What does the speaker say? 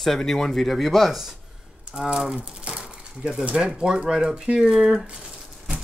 71 VW bus. You got the vent port right up here.